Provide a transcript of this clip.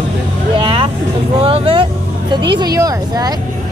Yeah, just a little bit. So these are yours, right?